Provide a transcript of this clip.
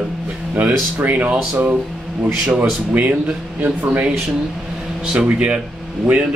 Now this screen also will show us wind information. So we get wind.